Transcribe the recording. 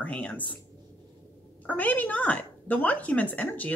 Hands. Or maybe not. The one human's energy